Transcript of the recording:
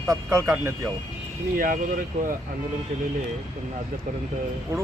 तात्काळ काढण्यात यावं. तुम्ही या अगोदर एक आंदोलन केलेले आहे, पण अद्यापर्यंत.